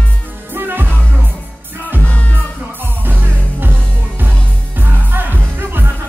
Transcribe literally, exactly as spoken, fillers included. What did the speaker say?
We not have no. Can't can't can't. Oh, big. Hey, you wanna